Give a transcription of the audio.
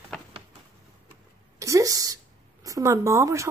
Is this for my mom or something?